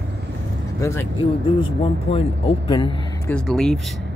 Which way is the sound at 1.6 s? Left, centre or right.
Left.